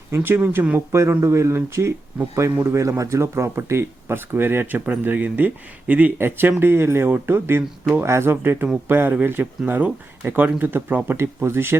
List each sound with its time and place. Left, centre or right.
0.2 s speech: right
1.2 s speech: right